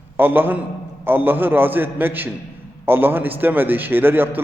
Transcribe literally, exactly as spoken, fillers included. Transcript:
Allah'ın Allah'ı razı etmek için Allah'ın istemediği şeyler yaptılar.